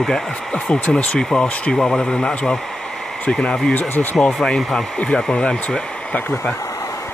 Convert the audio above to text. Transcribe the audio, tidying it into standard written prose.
Get a full tin of soup or stew or whatever in that as well. So you can either use it as a small frying pan if you add one of them to it, that gripper.